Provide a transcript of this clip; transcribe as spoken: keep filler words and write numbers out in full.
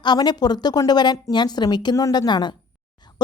അവനെ പുറത്തു കൊണ്ടുവരാൻ ഞാൻ ശ്രമിക്കുന്നുണ്ടെന്നാണ്.